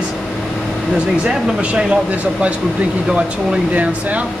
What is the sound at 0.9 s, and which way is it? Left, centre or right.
Speech, centre.